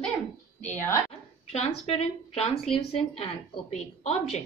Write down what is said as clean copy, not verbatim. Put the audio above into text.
Them. They are transparent, translucent and opaque objects.